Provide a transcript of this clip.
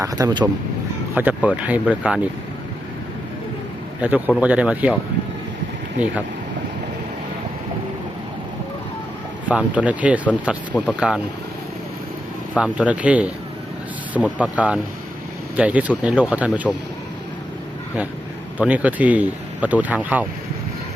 ครับท่านผู้ชมเขาจะเปิดให้บริการอีก และทุกคนก็จะได้มาเที่ยว นี่ครับ ฟาร์มจระเข้สวนสัตว์สมุทรปราการ ฟาร์มจระเข้สมุทรปราการใหญ่ที่สุดในโลกครับท่านผู้ชมเนี่ยตรงนี้ก็ที่ประตูทางเข้า